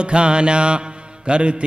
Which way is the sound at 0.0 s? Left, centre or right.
Right.